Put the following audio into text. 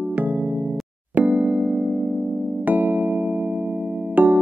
(no speech)